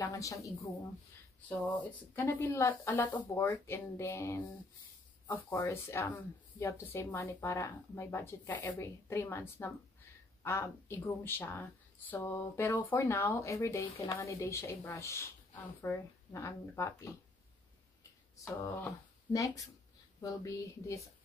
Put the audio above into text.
Kailangan siyang i-groom. So, it's gonna be a lot of work, and then, of course, you have to save money para may budget ka every 3 months na i-groom siya. So, pero for now, every day, kailangan ni Day siya i-brush ang fur ng aming puppy. So, next will be this.